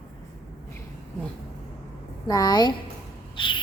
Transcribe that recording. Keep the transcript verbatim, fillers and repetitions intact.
นี่ ไหน